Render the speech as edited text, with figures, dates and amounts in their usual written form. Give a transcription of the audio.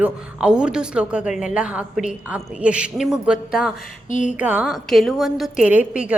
ಅವ್ರದ್ದು ಶ್ಲೋಕಗಳನ್ನೆಲ್ಲ ಹಾಕಿಬಿಡಿ. ಎಷ್ಟು ನಿಮಗೆ ಗೊತ್ತಾ, ಈಗ ಕೆಲವೊಂದು ಥೆರಪಿಗಳು.